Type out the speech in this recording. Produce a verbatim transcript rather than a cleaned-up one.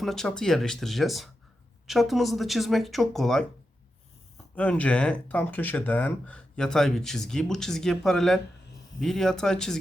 Çatı yerleştireceğiz. Çatımızı da çizmek çok kolay. Önce tam köşeden yatay bir çizgi. Bu çizgiye paralel bir yatay çizgi.